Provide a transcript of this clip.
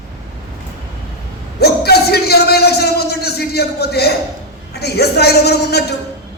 ఒక్క సీటు 80 లక్షల మంది ఉంటే సీటు ఇవ్వకపోతే అంటే ఏ స్థాయిలో మనం ఉన్నట్టు?